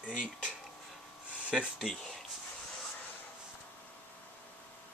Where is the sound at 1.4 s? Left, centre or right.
Centre.